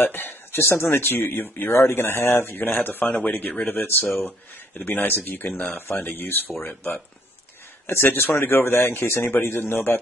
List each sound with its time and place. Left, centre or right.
0.0 s speech: left
7.8 s speech: left